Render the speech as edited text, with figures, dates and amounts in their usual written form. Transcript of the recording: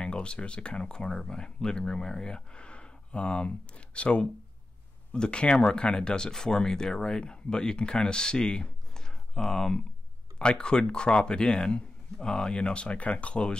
Angles. There's the kind of corner of my living room area. So the camera kind of does it for me there, right? But you can kind of see I could crop it in, so I kind of close.